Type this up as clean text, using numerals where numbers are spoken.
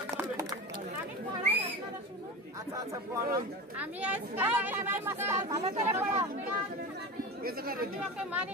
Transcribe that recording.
আমি পড়াই, আপনারা শুনুন। আচ্ছা আচ্ছা, পড়ান। আমি আজ কানাই মাস্টার, ভালো করে পড়ান। আমি ওকে মারি।